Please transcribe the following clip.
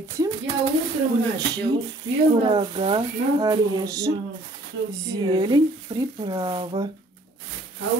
Я утром, Настя, успела. Курага, орешек, зелень, приправа.